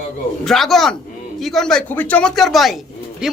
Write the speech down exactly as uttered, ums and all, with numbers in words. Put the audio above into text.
Dragon. কি কোন ভাই, খুবই চমৎকার ভাই। ডিম।